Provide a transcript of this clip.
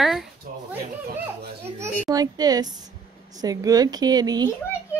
Like this. Say good kitty.